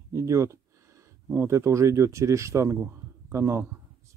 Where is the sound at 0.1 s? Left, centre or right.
Right.